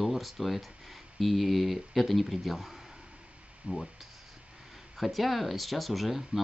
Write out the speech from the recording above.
Доллар стоит, и это не предел. Вот. Хотя сейчас уже на